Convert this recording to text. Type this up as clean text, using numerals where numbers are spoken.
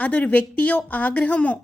അതൊരു വ്യക്തിയോ ആഗ്രഹമോ.